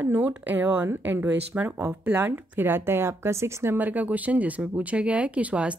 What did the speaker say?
Note on endosperm of plant. फिर आता है आपका 6 नंबर का क्वेश्चन जिसमें पूछा गया है कि स्वास्थ्य।